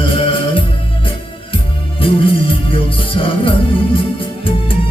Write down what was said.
유리벽 사랑.